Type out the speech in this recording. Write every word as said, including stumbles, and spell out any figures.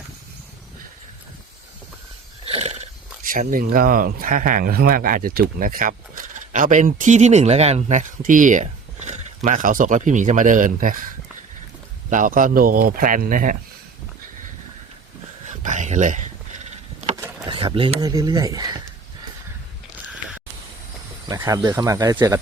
ชั้นหนึ่งก็ถ้าห่างมากๆก็อาจจะจุกนะครับ เอาเป็นที่ที่หนึ่งแล้วกันนะ ที่มาเขาสกแล้วพี่หมีจะมาเดินนะ เราก็ no plan นะฮะ ไปกันเลยนะครับเรื่อยๆเรื่อยๆนะครับ เดินเข้ามาก็จะเจอกับ